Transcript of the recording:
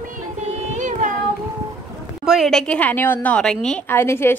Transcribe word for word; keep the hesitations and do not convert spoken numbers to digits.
അപ്പോൾ ഇടയ്ക്ക് ഹന ഒന്ന് ഉറങ്ങി. അതിനുശേഷം.